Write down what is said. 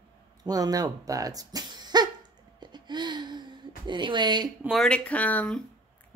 Well, no buts. Anyway, more to come.